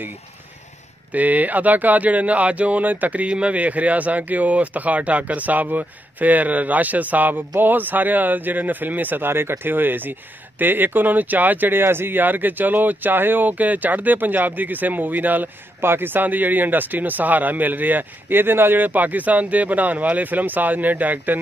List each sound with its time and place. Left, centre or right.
1.1 s speech: right
15.8 s speech: right
18.9 s speech: right